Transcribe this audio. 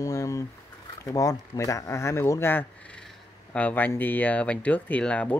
carbon 18 24K. Vành thì vành trước thì là 4.